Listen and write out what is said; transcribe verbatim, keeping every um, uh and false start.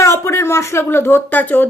অপরের মশলাগুলো ধরতাছো।